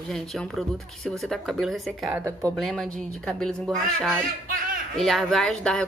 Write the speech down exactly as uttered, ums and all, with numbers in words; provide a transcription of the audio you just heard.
Gente, é um produto que se você tá com o cabelo ressecado, tá com problema de, de cabelos emborrachados, ele vai ajudar a